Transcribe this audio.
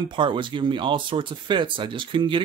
Part was giving me all sorts of fits. I just couldn't get